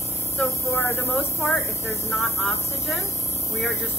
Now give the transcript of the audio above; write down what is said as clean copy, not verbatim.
So for the most part, if there's not oxygen, we are just